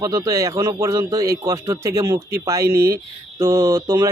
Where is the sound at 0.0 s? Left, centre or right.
Right.